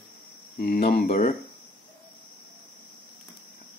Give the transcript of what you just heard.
Number.